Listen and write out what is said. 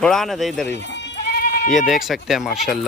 थोड़ा आने दे इधर ही। ये देख सकते हैं माशाल्लाह।